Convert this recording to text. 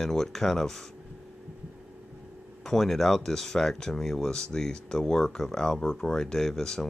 And what kind of pointed out this fact to me was the work of Albert Roy Davis and